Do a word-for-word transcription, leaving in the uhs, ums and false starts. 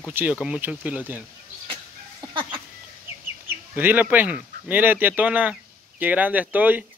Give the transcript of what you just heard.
Cuchillo con mucho filo tiene. Decirle pues, mire, tietona, qué grande estoy.